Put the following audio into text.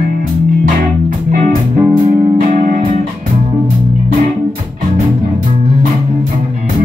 (no speech)